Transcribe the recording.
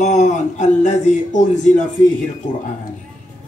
Alladzi unzila fihil Qur'an.